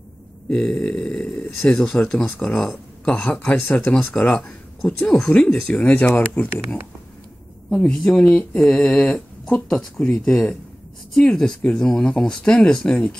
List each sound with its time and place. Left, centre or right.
0.5 s speech: centre
4.8 s speech: centre